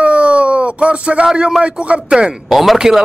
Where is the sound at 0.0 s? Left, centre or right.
Right.